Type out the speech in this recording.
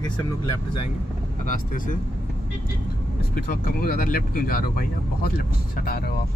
से हम लोग लेफ्ट जाएंगे रास्ते से। स्पीड थोड़ा कम हो, ज़्यादा लेफ्ट क्यों जा रहे हो भाई आप, बहुत लेफ्ट सटा रहे हो आप।